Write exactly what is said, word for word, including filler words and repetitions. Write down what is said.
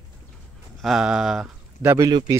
ah, W P.